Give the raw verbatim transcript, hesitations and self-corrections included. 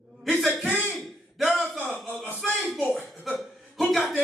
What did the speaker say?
He said, King, there's a, a, a slave boy who got the